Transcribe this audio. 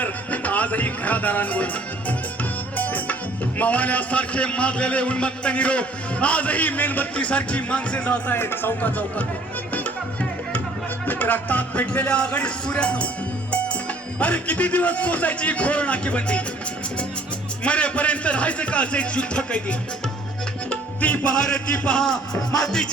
आजही घरादारांवर. मवाल्यासारखे माजलेले उन्मत्त निरो आजही मेणबत्तीसारखी माणसे जात आहेत चौका चौकात. रक्तात पेटलेल्या आघाडी सूर्यानं, अरे किती दिवस सोसायची घोर नाकेबंदी? मरेपर्यंत राहायचं का असे युद्ध कैदी? ती पहा रे ती पहा मातीची.